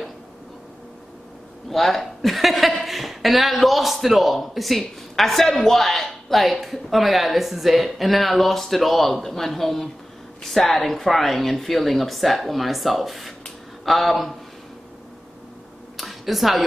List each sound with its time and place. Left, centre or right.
1.7 s a woman's voice: centre
16.0 s speech: centre